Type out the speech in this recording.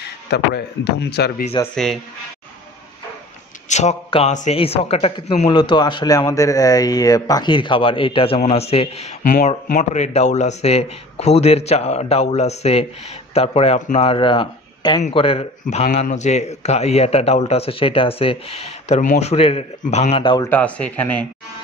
তারপরে ধুমচার বীজ আছে, ছক্কা আছে। এই ছক্কাটা কিন্তু মূলত আসলে আমাদের এই পাখির খাবার। এইটা যেমন আছে, মটরের ডাউল আছে, খুদের ডাউল আছে, তারপরে আপনার অ্যাঙ্করের ভাঙানো যে ইয়াটা ডাউলটা আছে সেটা আছে, তারপর মসুরের ভাঙা ডাউলটা আছে এখানে।